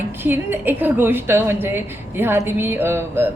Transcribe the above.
आणखीन एक गोष्ट म्हणजे ह्या आधी मी